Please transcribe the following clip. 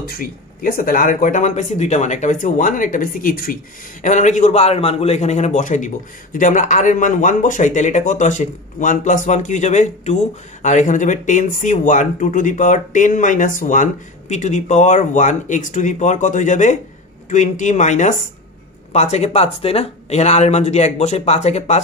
3, ঠিক আছে? তাহলে আর এর কয়টা মান পাইছি? দুইটা মান, একটা পাইছি 1 আর একটা পাইছি কি 3। এখন আমরা কি করবো? আর এর মানগুলো এখানে এখানে বসাই দিব। যদি আমরা আর এর মান 1 বসাই, তাহলে এটা কত আসে? 1 প্লাস 1 কি হয়ে যাবে? 2। আর এখানে যাবে 10 C 1 2 to the power 10 minus 1 P to the power 1 X to the power কত হয়ে যাবে? 20 মাইনাস 5 একে 5, তাই না? এখানে আর এর মান যদি 1 বসাই, 5 একে 5।